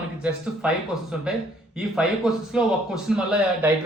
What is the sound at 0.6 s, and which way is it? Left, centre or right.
Speech, centre.